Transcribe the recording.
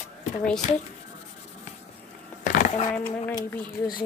Erase it. And I'm going to be using